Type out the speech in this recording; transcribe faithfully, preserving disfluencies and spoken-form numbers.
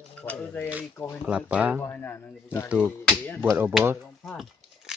kelapa untuk buat obor.